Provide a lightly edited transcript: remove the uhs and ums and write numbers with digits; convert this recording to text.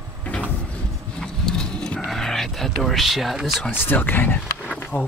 Alright, that door's shut. This one's still kind of open.